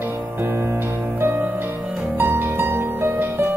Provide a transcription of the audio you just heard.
(no speech)